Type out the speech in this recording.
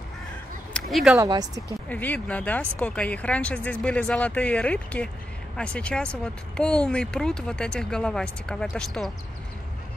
И головастики. Видно, да, сколько их. Раньше здесь были золотые рыбки, а сейчас вот полный пруд вот этих головастиков. Это что?